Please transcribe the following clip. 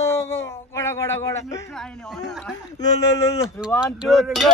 कडा कडा कडा। ल ल ल ल। 1 2 3।